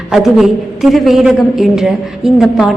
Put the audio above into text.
அதுவே திருவேடகம் என்ற இந்த பாடல்.